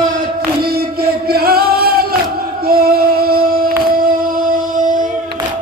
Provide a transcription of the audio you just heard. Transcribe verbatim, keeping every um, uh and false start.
के।